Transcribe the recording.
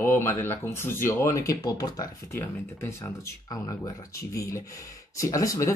Roma, della confusione che può portare effettivamente, pensandoci, a una guerra civile. Sì, adesso vedete.